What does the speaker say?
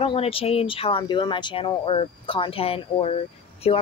Don't want to change how I'm doing my channel or content or who